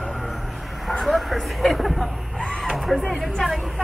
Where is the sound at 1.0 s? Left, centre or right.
Centre.